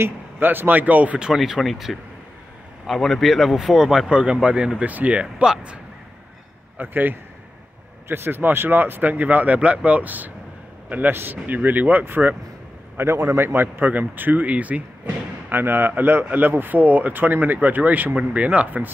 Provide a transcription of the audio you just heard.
That's my goal for 2022. I want to be at level 4 of my program by the end of this year. But, okay, just as martial arts don't give out their black belts unless you really work for it, I don't want to make my program too easy. And a level 4, a 20-minute graduation wouldn't be enough. And